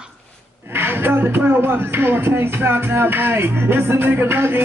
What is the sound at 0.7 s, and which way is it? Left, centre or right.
Speech, right.